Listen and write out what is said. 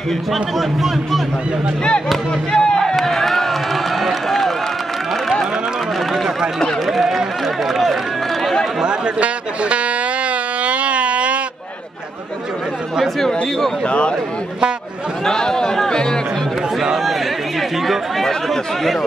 कैसे हो? ठीक हो? ठीक हो।